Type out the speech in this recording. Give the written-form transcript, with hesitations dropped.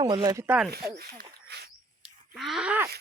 หมดเลยพี่ตั้น เออใช่ มาก